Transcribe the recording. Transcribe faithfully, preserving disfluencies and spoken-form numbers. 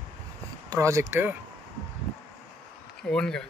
Project ఓన్గా.